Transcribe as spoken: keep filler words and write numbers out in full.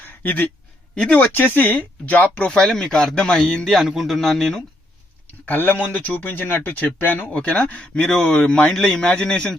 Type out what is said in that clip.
ఇది ఇది వచ్చేసి జాబ్ ప్రొఫైల్. మీకు అర్థమయ్యింది అనుకుంటున్నాను నేను. కళ్ళ ముందు చూపించినట్టు చెప్పాను, ఓకేనా? మీరు మైండ్లో ఇమాజినేషన్.